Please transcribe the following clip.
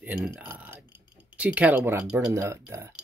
Teakettle when I'm burning the